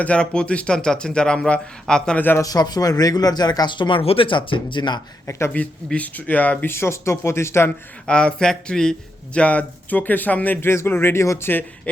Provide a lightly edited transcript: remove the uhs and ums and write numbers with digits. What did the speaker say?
যারা প্রতিষ্ঠান চাচ্ছেন, যারা আপনারা যারা সবসময় রেগুলার যারা কাস্টমার হতে চাচ্ছেন যে না একটা বিশ্বস্ত প্রতিষ্ঠান, ফ্যাক্টরি, যা চোখের সামনে ড্রেসগুলো রেডি হচ্ছে।